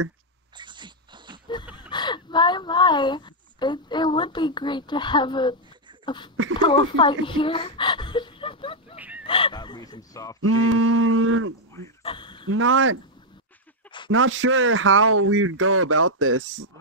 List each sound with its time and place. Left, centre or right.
0.6 s dog: centre
1.9 s a woman's voice: centre
8.9 s honk: centre
9.2 s speech: centre
10.4 s a man's voice: right
12.0 s a sound: centre
12.4 s a man's voice: right
14.1 s a man's voice: right